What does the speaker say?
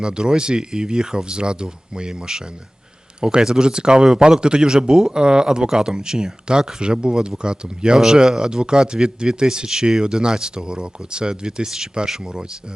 На дорозі і в'їхав ззаду моєї машини. Окей, це дуже цікавий випадок. Ти тоді вже був адвокатом чи ні? Так, вже був адвокатом. Я вже адвокат від 2011 року, це 2001 році.